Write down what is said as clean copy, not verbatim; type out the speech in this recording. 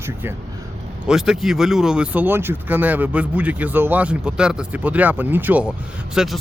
Ось такий велюровий салончик тканевий, без будь-яких зауважень, потертості, подряпин, нічого. Все.